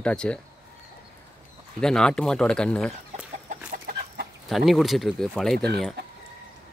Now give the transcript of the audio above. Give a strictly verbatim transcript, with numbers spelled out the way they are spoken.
விட்டாச்சு. இதான் நாட்டு மாட்டோட கன்று. தண்ணி குடிச்சிட்ருக்கு, பழைய தண்ணியை.